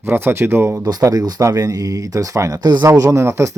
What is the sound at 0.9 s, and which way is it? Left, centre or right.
Speech, right.